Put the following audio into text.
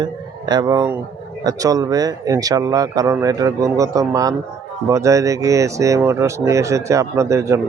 এবং চলবে ইনশাল্লাহ, কারণ এটার গুণগত মান বজায় রেখে এসিআই মোটরস নিয়ে এসেছে আপনাদের জন্য।